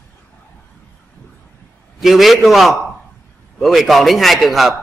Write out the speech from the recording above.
Chưa biết đúng không? Bởi vì còn đến hai trường hợp.